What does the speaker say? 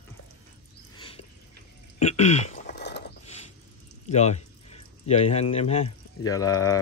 Rồi, giờ anh em ha, giờ là.